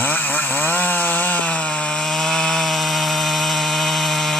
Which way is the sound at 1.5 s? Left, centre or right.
Left.